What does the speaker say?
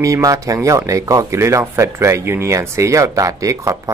မီးမႃးထႅင်ႈယဝ်ႉၼႆၵေႃႈ ၵဵဝ်ႇလူၺ်ႈလွင်ႈ ၾႅတ်ႇတရႄႇယူႇၼီႇယၼ်ႇသေယဝ်ႉ တႃႇတေၶွတ်ႇၽွတ်ႈ